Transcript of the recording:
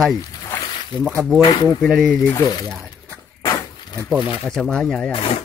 Yung makabuhay kong pinaliligo. Ayan. Ayan po, mga kasamahan niya. Ayan.